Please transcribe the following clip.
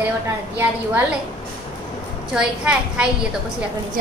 અટાણે તૈયારીઓ હાલે, જઈ ખાઈ લઈએ તો પછી આગળ.